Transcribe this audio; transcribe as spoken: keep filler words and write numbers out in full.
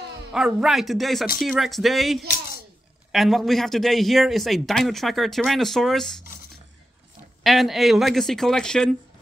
All right, today's a T-Rex day. And what we have today here is a Dino Tracker Tyrannosaurus and a Legacy Collection.